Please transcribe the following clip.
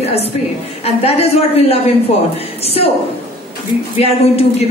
A spade, and that is what we love him for. So we are going to give.